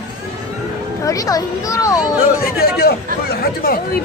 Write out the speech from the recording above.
별이 더 힘들어. 애기야, 애기야, 하지 마.